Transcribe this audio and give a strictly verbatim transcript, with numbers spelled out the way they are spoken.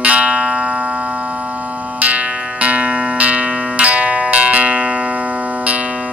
(no speech)